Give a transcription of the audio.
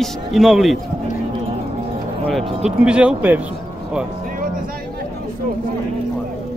E 9 litros. Olha, pessoal, tudo com bezerro pé, viu? Olha.